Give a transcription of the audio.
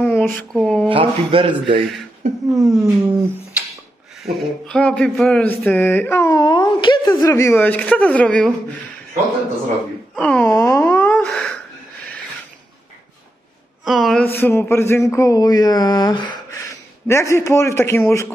Łóżku. Happy birthday. Happy birthday. O, kiedy to zrobiłeś? Kto to zrobił? Kto to zrobił? O, ale super, dziękuję. Jak się położy w takim łóżku?